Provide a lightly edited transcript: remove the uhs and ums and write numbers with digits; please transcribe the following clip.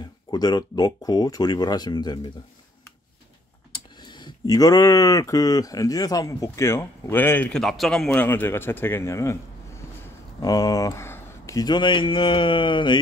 그대로 넣고 조립을 하시면 됩니다. 이거를 그 엔진에서 한번 볼게요. 왜 이렇게 납작한 모양을 제가 채택했냐면, 기존에 있는